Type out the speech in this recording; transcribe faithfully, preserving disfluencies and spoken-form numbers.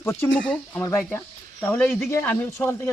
পশ্চিমমুখ আমার বাড়িটা। তাহলে এইদিকে আমি সকাল থেকে।